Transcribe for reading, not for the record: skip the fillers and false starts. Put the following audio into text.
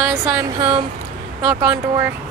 As I'm home, knock on door.